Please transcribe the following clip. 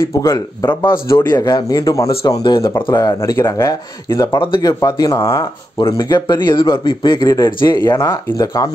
புகழ் பிரபாஸ் ஜோடியாக மீண்டும் அனுஷ்கா வந்து இந்த படத்தில் நடிக்கிறாங்க. இந்த படத்துக்கு பார்த்தீங்கன்னா ஒரு மிகப்பெரிய எதிர்பார்ப்பு இப்போயே கிரியேட் ஆயிடுச்சு. ஏன்னா இந்த